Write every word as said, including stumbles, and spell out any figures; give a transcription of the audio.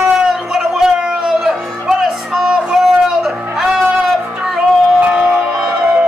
What a world! What a small world after all!